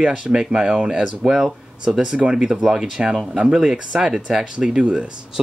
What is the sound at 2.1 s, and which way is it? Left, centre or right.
Speech, centre.